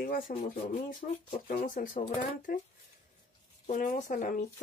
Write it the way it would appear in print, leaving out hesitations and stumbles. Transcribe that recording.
Hacemos lo mismo, cortamos el sobrante, ponemos a la mitad.